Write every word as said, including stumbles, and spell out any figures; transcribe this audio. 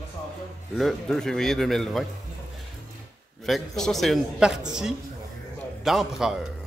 Le deux février deux mille vingt. Fait que ça, c'est une partie d'empereur.